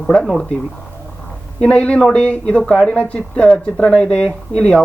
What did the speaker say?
ಕೂಡ ನೋಡ್ತೀವಿ. ಇನ್ನು ಇಲ್ಲಿ ನೋಡಿ, ಇದು ಕಾಡಿನ ಚಿತ್ರಣ ಇದೆ. ಇಲ್ಲಿ ಯಾವ.